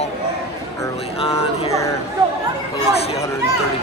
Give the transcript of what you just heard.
Early on here, but we see 130.